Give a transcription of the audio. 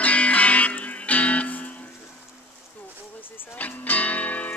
What was this up?